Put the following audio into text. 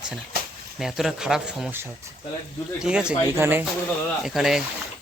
না, মানে এতটা খারাপ সমস্যা হচ্ছে। ঠিক আছে, এখানে এখানে।